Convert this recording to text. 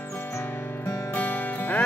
(no speech)